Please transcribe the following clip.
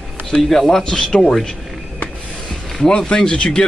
So you've got lots of storage. One of the things that you get